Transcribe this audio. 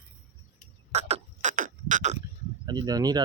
હજી તો નીરા.